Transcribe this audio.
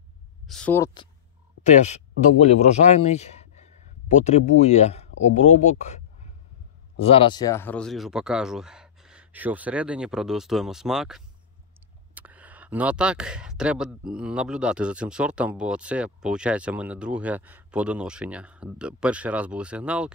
Сорт теж доволі врожайний, потребує обробок. Зараз я розріжу, покажу, що всередині, продегустуємо смак. Ну а так, треба наблюдати за цим сортом, бо це, виходить, у мене друге плодоношення. Перший раз були сигналки.